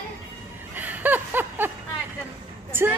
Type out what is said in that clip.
Tiden.